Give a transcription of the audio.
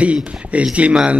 El clima.